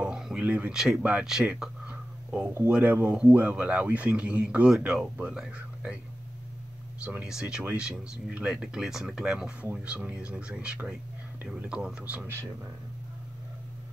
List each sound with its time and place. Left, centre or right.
0.0 s a sound: centre
0.5 s speech: centre
0.7 s speech: centre
1.4 s a sound: centre
2.7 s a man's voice: right
7.0 s a man's voice: centre